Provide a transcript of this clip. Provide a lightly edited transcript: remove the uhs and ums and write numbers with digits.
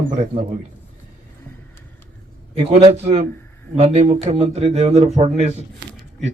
प्रयत्न होईल. एकूणच माननीय मुख्यमंत्री देवेंद्र फडणवीस.